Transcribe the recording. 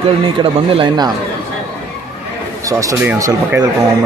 ಈ ಕಡೆ ಬಂದಿಲ್ಲ ಇನ್ನು. ಸೊ ಅಷ್ಟರಲ್ಲಿ ಒಂದು ಸ್ವಲ್ಪ ಕೈ ತೊಳ್ಕೊಂಡ್.